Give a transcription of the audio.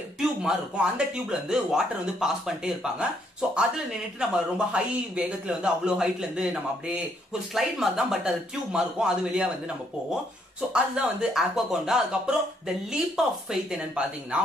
Tube மாதிரி இருக்கும். அந்த டியூப்ல வந்து வாட்டர் வந்து பாஸ் பண்ணிட்டே இருப்பாங்க. ஸோ அதுல நின்றுட்டு நம்ம ரொம்ப ஹை வேகத்துல வந்து அவ்வளோ ஹைட்ல இருந்து நம்ம அப்படியே ஒரு ஸ்லைட் மாதிரி தான், பட் அது டியூப் மாதிரி இருக்கும், அது வெளியா வந்து நம்ம போவோம். ஸோ அதுதான் வந்து ஆக்வாகோண்டா. அதுக்கப்புறம் த leaf of faith என்னன்னு பாத்தீங்கன்னா,